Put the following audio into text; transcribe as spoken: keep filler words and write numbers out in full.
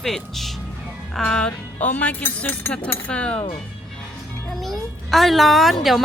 Fisch อ่า Oma กิน Süßkartoffel ไอ้ร้อนเดี๋ยว.